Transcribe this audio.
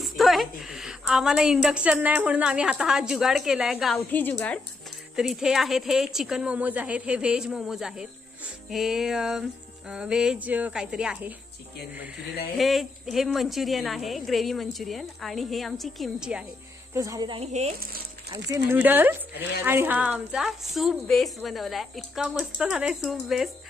दिसतोय. आम्हाला इंडक्शन नाही म्हणून आम्ही आता हा जुगाड केलाय, गावठी जुगाड. तर इथे आहेत हे चिकन मोमोज आहेत, हे व्हेज मोमोज आहेत, हे व्हेज काहीतरी आहे. चिकन मंचुरियन आहे. हे मंचुरियन आहे, ग्रेव्ही मंचुरियन, आणि हे आमची किमची आहे. ते झाले. आणि हे आमचे नूडल्स आणि हा आमचा सूप बेस बनवलाय. इतका मस्त झालाय सूप बेस.